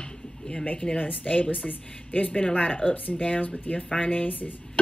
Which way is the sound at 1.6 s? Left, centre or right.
Left.